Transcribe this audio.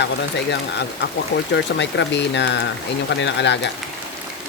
Ako doon sa isang aquaculture sa may Krabi na inyong kanilang alaga.